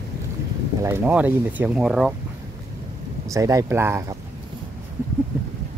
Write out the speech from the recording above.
อะไรเนาะได้ยินแต่เสียงหัวเราะ ใส่ได้ปลาครับ